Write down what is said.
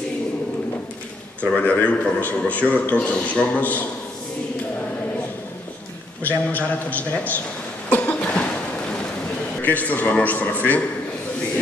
Treballareu per la salvació de tots els homes. Posem-nos ara tots drets. Aquesta és la nostra fe.